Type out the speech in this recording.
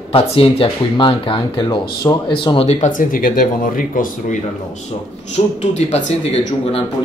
Pazienti a cui manca anche l'osso e sono dei pazienti che devono ricostruire l'osso. Su tutti i pazienti che giungono al